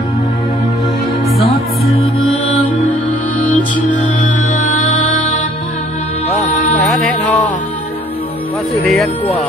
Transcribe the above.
Giọt sương chưa. Vâng, bài hát Hẹn Hò và sự thể hiện của.